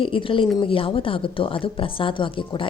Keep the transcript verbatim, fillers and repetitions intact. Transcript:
ಇದರಲ್ಲಿ ನಿಮಗೆ ಯಾವುದಾಗುತ್ತೋ ಅದು ಪ್ರಸಾದವಾಗಿ ಕೂಡ.